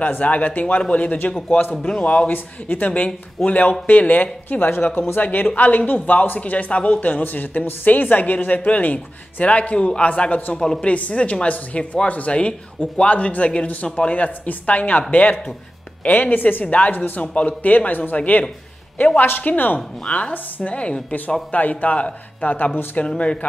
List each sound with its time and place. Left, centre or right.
0.0 s speech: left
1.8 s speech: centre
2.2 s speech: left
16.6 s speech: left